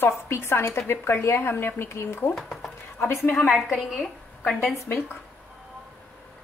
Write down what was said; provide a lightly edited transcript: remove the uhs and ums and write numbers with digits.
Soft peaks आने तक whip कर लिया है हमने अपनी क्रीम को। अब इसमें हम ऐड करेंगे कंडेंस मिल्क।